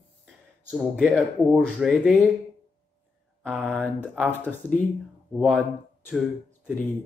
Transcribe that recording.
So we'll get our oars ready, and after three, 1, 2, 3,